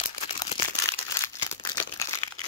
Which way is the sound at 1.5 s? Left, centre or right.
Centre.